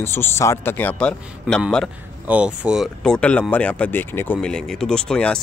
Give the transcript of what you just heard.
360 तक यहाँ पर number of total number यहाँ पर देखने को मिलेंगे। तो दोस्तों यहाँ से।